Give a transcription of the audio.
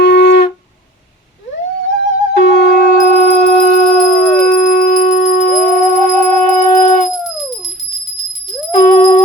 (no speech)